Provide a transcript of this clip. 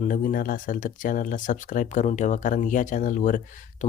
नवीन आला असेल तर चॅनलला सबस्क्राईब करून ठेवा, कारण या चॅनलवर.